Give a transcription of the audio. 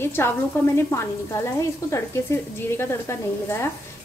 ये चावलों का मैंने पानी निकाला है, इसको तड़के से जीरे का तड़का नहीं लगाया।